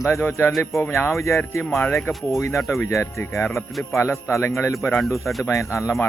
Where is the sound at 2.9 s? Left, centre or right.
Left.